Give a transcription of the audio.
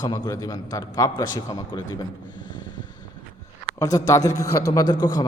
ক্ষমা করে দিবেন, তার পাপ রাশি ক্ষমা করে দিবেন, অর্থাৎ তাদেরকে তোমাদেরকেও ক্ষমা।